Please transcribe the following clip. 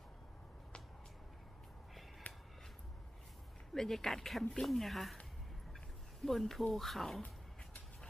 บรรยากาศแคมปิ้งนะคะ บนภูเขา